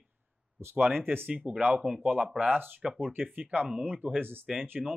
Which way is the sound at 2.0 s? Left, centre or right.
Right.